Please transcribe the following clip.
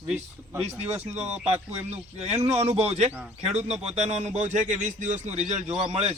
20 દિવસનું તો પાક્કું એમનો અનુભવ છે, ખેડૂતનો પોતાનો અનુભવ છે કે 20 દિવસનું રિઝલ્ટ જોવા મળે છે.